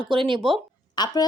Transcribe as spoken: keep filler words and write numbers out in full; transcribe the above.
করে নেব। আপনারা।